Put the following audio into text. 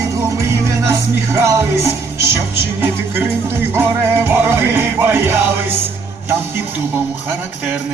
Ми не насміхались, щоб чинити кривду й горе, вороги боялись. Там під дубом характерний.